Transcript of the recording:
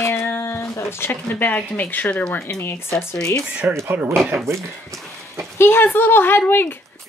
And I was checking the bag to make sure there weren't any accessories. Harry Potter with Hedwig. He has little Hedwig.